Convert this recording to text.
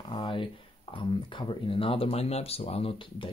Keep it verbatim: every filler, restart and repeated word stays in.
I um, cover in another mind map, so I'll not dive.